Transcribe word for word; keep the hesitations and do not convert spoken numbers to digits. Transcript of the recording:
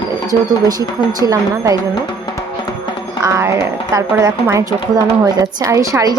যেহেতু বেশিক্ষণ ছিলাম না তাই জন্য। আর তারপরে দেখো মায়ের চক্ষুদানও হয়ে যাচ্ছে। আর এই শাড়িটা।